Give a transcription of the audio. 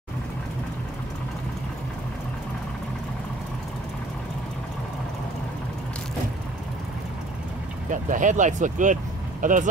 Got the headlights look good. Are those